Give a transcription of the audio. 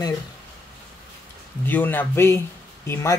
Diona B y.